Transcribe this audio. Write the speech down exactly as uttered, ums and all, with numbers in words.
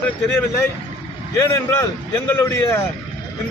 தெரியவில்லை. ஏனென்றால் எங்களுடைய